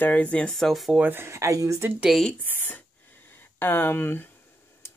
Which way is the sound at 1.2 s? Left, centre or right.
Right.